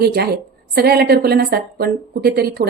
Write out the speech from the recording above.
घ्यायचे आहेत. सगळ्याला टरफलं नसतात, पण कुठेतरी थोडा.